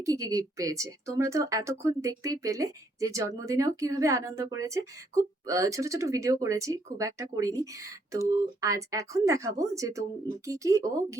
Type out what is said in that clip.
কি কি গিফট পেয়েছে। তোমরা তো এতক্ষণ দেখতেই পেলে যে জন্মদিনেও কিভাবে আনন্দ করেছে। খুব ছোট ছোট ভিডিও করেছি, খুব একটা করিনি। তো আজ এখন দেখাবো যে কি কি ও।